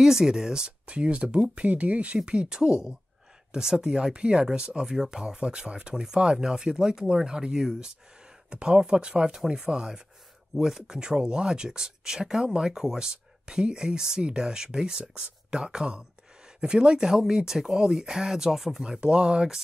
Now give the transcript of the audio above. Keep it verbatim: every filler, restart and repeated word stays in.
Easy it is to use the BootP D H C P tool to set the I P address of your PowerFlex five twenty-five. Now, if you'd like to learn how to use the PowerFlex five twenty-five with ControlLogix, check out my course, P A C dash basics dot com. If you'd like to help me take all the ads off of my blogs,